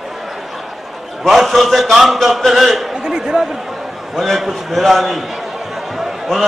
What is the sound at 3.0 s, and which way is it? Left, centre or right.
Speech, centre.